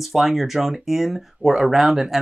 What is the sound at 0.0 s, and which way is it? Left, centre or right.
Speech, centre.